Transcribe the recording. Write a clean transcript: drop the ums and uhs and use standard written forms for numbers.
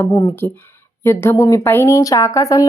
భూమికి. యుద్ధభూమి పైనుంచి ఆకాశంలో.